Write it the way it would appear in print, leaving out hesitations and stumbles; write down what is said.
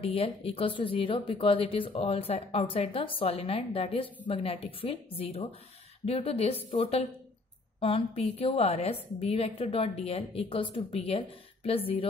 Dl equals to 0 because it is all outside the solenoid, that is magnetic field 0. Due to this, total on PQRS B vector dot dl equals to BL plus 0.